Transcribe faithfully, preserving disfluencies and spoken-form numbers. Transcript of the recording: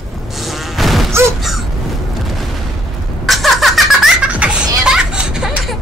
And.